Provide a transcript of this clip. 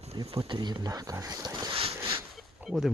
Не потрібно, кажуть так. Ходимо.